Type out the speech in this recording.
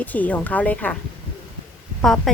ถีของเขาเลยค่ะ พอไป